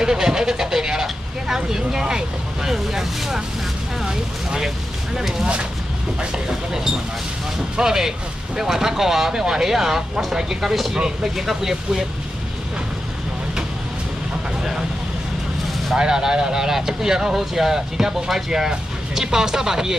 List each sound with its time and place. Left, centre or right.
0.0 s speech: centre
10.6 s speech: centre
16.0 s speech: centre